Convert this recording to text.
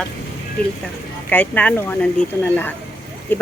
Filter. Kahit na ano, nandito na lahat.